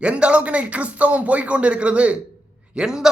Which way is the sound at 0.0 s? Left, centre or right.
Right.